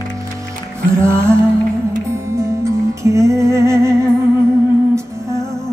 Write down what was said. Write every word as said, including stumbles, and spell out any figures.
But I can't.